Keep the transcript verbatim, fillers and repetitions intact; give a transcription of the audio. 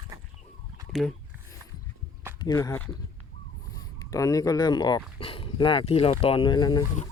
นะ นี่นะครับ ตอนนี้ก็เริ่มออกรากที่เราตอนไว้แล้วนะครับ